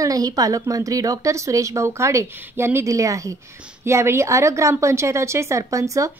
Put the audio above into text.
पालकमंत्री डॉक्टर सुरेश भाऊ खाडे यांनी दिले आहे. यावेळी आरग ग्रामपंचायताचे सरपंच.